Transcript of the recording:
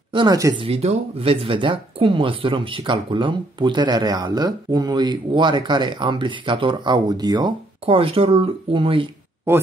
În acest video veți vedea cum măsurăm și calculăm puterea reală unui oarecare amplificator audio cu ajutorul unui.